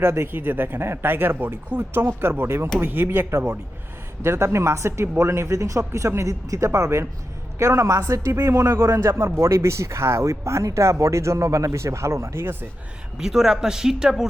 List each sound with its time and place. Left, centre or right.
0.0 s speech: right
13.1 s speech: centre